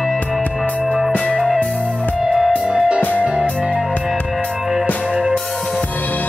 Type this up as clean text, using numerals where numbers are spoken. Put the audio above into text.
(no speech)